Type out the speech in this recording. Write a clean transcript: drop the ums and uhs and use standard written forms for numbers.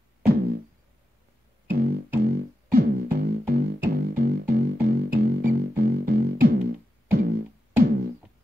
(no speech)